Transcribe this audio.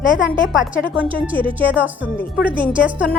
లేదంటే పచ్చడి కొంచెం చిరుచేదు వస్తుంది. ఇప్పుడు దించేస్తున్న.